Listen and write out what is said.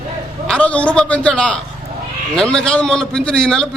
ఆ రోజు 1 రూపాయి పెంచాడా? నిన్న కాదు మొన్న పింఛను ఈ నెల.